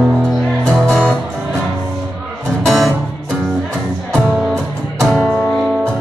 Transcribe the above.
(no speech)